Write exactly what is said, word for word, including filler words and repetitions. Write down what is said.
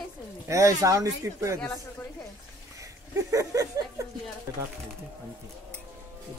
এই sound skip করে this.